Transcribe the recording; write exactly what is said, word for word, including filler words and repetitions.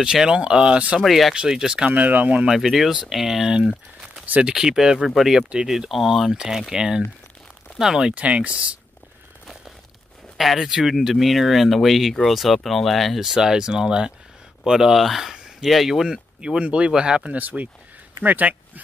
The channel. Uh, somebody actually just commented on one of my videos and said to keep everybody updated on Tank, and not only Tank's attitude and demeanor and the way he grows up and all that, his size and all that. But uh, yeah, you wouldn't you wouldn't believe what happened this week. Come here, Tank.